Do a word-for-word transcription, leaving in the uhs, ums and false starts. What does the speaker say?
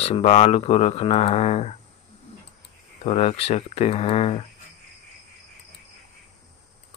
इस बाल को रखना है तो रख सकते हैं।